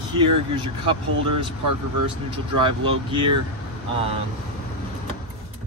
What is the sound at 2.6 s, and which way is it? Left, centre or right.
Speech, centre.